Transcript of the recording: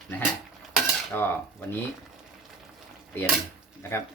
นะฮะ ก็วันนี้ เปลี่ยนนะครับ